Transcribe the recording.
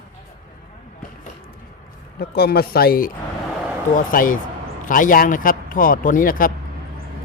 แล้วก็มาใส่ ตัวใส่สายยางนะครับ ท่อตัวนี้นะครับ